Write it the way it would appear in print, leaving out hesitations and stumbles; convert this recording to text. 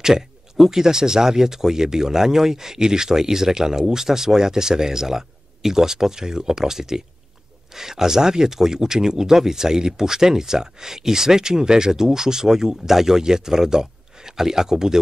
Če, ukida se zavjet koji je bio na njoj ili što je izrekla na usta svoja te se vezala, i Gospod će joj oprostiti. A zavjet koji učini udovica ili puštenica i sve čim veže dušu svoju, da joj je tvrdo. Ali ako bude